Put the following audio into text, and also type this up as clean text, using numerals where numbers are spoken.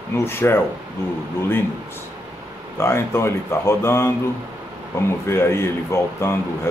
No shell do Linux. Tá? Então ele está rodando. Vamos ver aí ele voltando,